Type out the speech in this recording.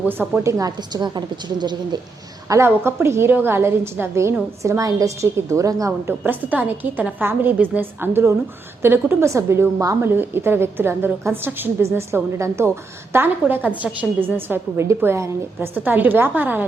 Supporting ఆర్టిస్ట్గా కనిపించడం జరిగింది. అలా ఒకప్పుడు హీరోగా అలరించిన వేణు సినిమా ఇండస్ట్రీకి దూరంగా ఉంటూ ప్రస్తుతానికి తన ఫ్యామిలీ బిజినెస్, అందులోనూ తన కుటుంబ సభ్యులు, మామలు, ఇతర వ్యక్తులు అందరూ కన్స్ట్రక్షన్ బిజినెస్లో ఉండడంతో తాను కూడా కన్స్ట్రక్షన్ బిజినెస్ వైపు వెళ్లిపోయానని, ప్రస్తుతానికి వ్యాపారాల.